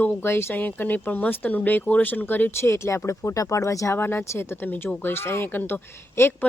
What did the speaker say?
તો ગાઈસ, અહીંયા કને પણ મસ્તનું ડેકોરેશન કર્યું છે, એટલે આપણે ફોટા પાડવા જવાના છે. તો તમે જો ગાઈસ, અહીંયા કને તો એક.